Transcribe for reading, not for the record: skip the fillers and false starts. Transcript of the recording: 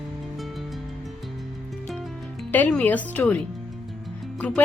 Tell me a story. कृपया.